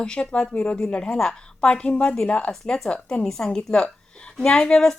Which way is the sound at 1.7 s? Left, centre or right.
Left.